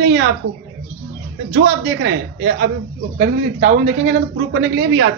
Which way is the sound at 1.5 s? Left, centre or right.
Right.